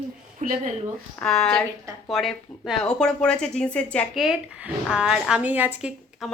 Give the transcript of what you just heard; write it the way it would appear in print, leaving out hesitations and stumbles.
খুলে ফেলবো। আর পরে ওপরে পড়েছে জিন্সের জ্যাকেট। আর আমি আজকে।